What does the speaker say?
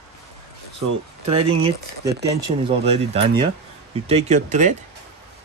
So threading it, the tension is already done here. You take your thread.